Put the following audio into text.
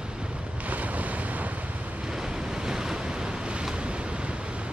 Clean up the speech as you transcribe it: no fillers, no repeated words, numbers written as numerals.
(no speech)